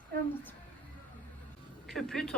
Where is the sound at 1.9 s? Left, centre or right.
Centre.